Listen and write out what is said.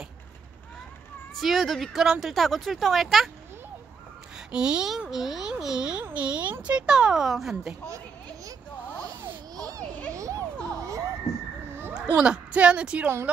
지우도 미끄럼틀 타고 출동할까? 잉, 잉, 잉, 잉, 출동한대. 어머나, 재한은 뒤로 엉덩이.